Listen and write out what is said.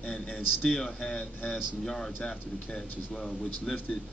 And still had some yards after the catch as well, which lifted.